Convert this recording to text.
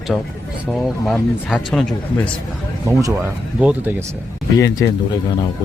서 14,000원 주고 구매했습니다. 너무 좋아요. 누워도 되겠어요. BNJ 노래가 나오고.